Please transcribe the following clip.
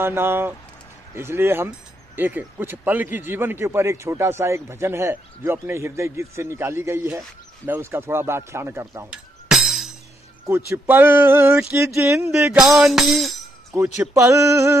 इसलिए हम एक कुछ पल की जीवन के ऊपर एक छोटा सा एक भजन है जो अपने हृदय गीत से निकाली गई है, मैं उसका थोड़ा व्याख्यान करता हूँ। कुछ पल की जिंदगानी, कुछ पल।